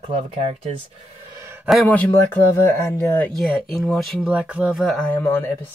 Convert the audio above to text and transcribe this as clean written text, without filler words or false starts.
Clover characters. I am watching Black Clover, and yeah, in watching Black Clover, I am on episode.